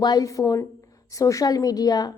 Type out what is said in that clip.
Mobile phone, social media.